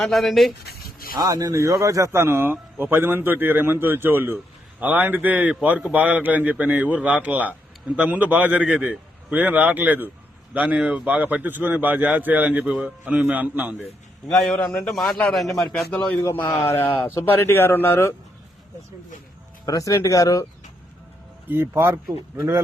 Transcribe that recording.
మాట్లాడండి. నేను యోగా చేస్తాను. ఓ 10 మందితోటి 20 మందితో వచ్చేవాళ్ళు. అలాంటిది ఈ పార్క్ బాగాలేదని చెప్పని ఊరు రావట్లా. ఇంతకుముందు బాగా జరిగేది, ఇప్పుడు ఏం రావట్లేదు. దాన్ని బాగా పట్టించుకొని బాగా జాగ్రత్త చేయాలని చెప్పి అని మేము అంటున్నాం. ఇంకా ఎవరన్నా ఉంటే మాట్లాడండి. మరి పెద్దలు ఇదిగో మా సుబ్బారెడ్డి గారు ఉన్నారు, ప్రెసిడెంట్ గారు. ఈ పార్కు 2000.